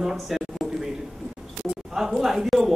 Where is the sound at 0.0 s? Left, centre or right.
Centre.